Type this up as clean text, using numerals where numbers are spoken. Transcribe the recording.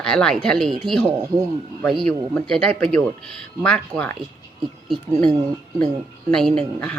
าหร่ายทะเลที่ห่อหุ้มไว้อยู่ มันจะได้ประโยชน์มากกว่าอีกหนึ่งในหนึ่งนะคะ